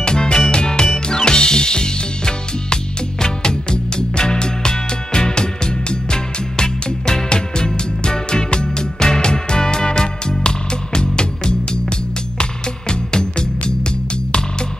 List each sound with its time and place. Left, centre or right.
0.0 s music: left